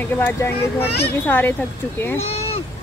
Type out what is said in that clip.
के बाद जाएंगे घर, क्योंकि सारे थक चुके हैं।